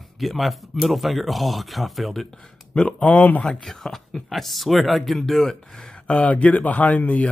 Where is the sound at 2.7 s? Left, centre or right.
Left.